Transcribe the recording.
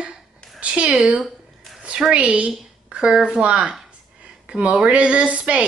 2, 3 curved lines. Come over to this space.